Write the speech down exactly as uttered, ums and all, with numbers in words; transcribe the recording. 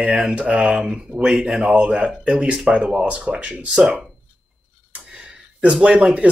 And um, weight and all of that, at least by the Wallace Collection. So this blade length is